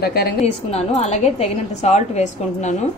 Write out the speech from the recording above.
ప్రకారంగా తీసుకున్నాను. అలాగే తగినంత సాల్ట్ వేసుకుంటున్నాను.